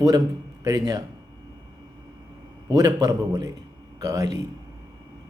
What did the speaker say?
പൂരം കഴിഞ്ഞ പൂരപ്പറമ്പ് പോലെ കാലി.